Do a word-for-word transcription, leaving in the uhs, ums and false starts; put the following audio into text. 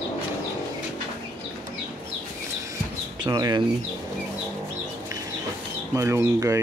So ayan, malunggay.